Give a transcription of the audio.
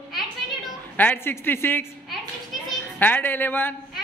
Add 22. Add 66. Add 66. Add 11.